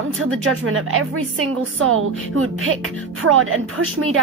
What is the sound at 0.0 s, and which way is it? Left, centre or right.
Speech, right.